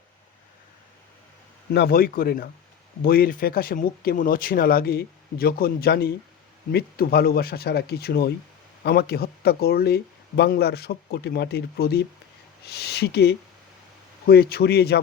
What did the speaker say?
না, ভয় করে না। বইয়ের ফ্যাকাশে মুখ কেমন অচেনা লাগে যখন জানি মৃত্যু ভালোবাসা ছাড়া কিছু নয়। আমাকে হত্যা করলে বাংলার সবকটি মাটির প্রদীপ শিকে হয়ে ছড়িয়ে যাব।